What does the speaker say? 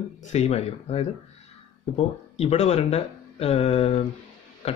Same ആയിരിക്കണം. അതായത് ഇപ്പോൾ ഇവിടെ വരേണ്ട.